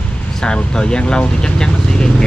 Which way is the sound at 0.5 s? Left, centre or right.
Left.